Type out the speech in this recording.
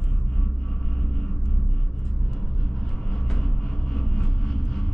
(no speech)